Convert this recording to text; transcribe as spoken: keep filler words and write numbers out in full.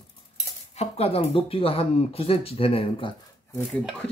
합가장 높이가 한 구 센티미터 되네요. 그러니까 이렇게 뭐 크지.